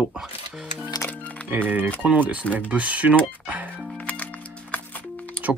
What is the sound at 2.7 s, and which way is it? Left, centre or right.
Speech, right.